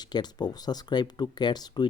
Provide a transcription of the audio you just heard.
Cats পাবো। Subscribe to cats.